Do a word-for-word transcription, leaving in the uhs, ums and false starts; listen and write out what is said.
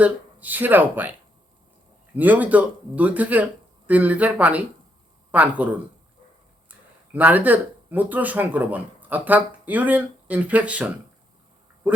সেরা উপায়। নিয়মিত দুই থেকে তিন লিটার পানি পান করুন। নারীদের মূত্র সংক্রমণ অর্থাৎ ইউরিন ইনফেকশন।